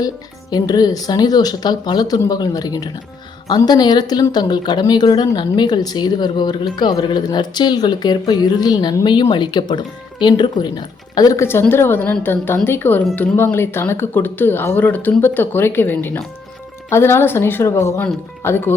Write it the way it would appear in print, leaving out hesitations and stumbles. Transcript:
என்று சனி தோஷத்தால் பல துன்பங்கள் வருகின்றன. அந்த நேரத்திலும் தங்கள் கடமைகளுடன் நன்மைகள் செய்து வருபவர்களுக்கு அவர்களது நற்செயல்களுக்கேற்ப இறுதியில் நன்மையும் அளிக்கப்படும் என்று கூறினார். அதற்கு சந்திரவதனன் தன் தந்தைக்கு வரும் துன்பங்களை தனக்கு கொடுத்து அவரோட துன்பத்தை குறைக்க வேண்டினான். அதனால சனீஸ்வர பகவான் அதுக்கு